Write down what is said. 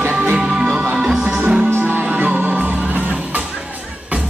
Atento, vamos a escucharlo.